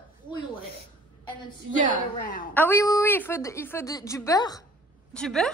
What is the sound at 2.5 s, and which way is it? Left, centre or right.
A woman's voice, centre.